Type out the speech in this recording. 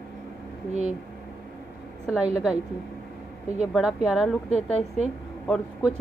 ये सिलाई लगाई थी। तो ये बड़ा प्यारा लुक देता है इससे। और कुछ।